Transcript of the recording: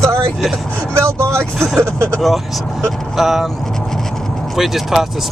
Sorry, Yeah. Mel Bikes. Right. We just passed a